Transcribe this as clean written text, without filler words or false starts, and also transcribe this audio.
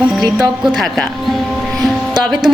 কৃতজ্ঞ থাকা। তবে।